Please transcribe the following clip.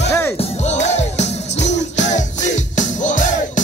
Hey!